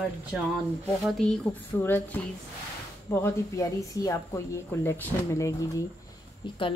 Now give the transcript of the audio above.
जान, बहुत ही खूबसूरत चीज़, बहुत ही प्यारी सी आपको ये कलेक्शन मिलेगी जी। ये कलर।